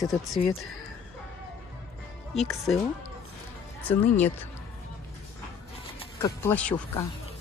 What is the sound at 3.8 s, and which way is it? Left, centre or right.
Speech, centre.